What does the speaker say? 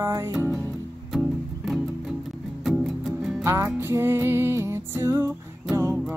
Right. I can't do no wrong.